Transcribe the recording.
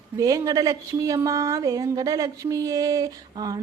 வேங்கடலட்சுமி அம்மா வேங்கடலட்சுமியே.